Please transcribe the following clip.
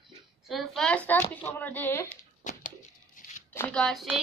So the first step is what I'm going to do, as you guys see,